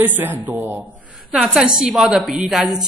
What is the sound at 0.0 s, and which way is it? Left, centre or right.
Speech, right.